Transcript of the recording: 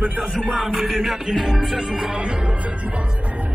Komentarzu mam, nie wiem jaki przesłucham. Jutro przeczuwam.